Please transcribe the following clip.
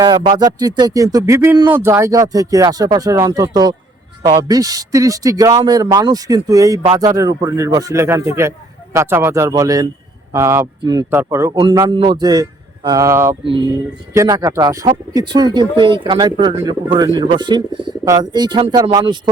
বাজারটিতে কিন্তু বিভিন্ন জায়গা থেকে আশেপাশের অন্তত 20-30টি গ্রামের মানুষ কিন্তু এই বাজারের উপরে নির্ভরশীল। এখান থেকে কাঁচা বাজার বলেন, তারপরে অন্যান্য যে কেনাকাটা সব কিছুই কিন্তু এই কানাইপুরের উপরে নির্ভরশীল। এইখানকার মানুষ।